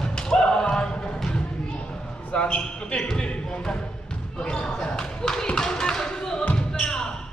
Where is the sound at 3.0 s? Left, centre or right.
Centre.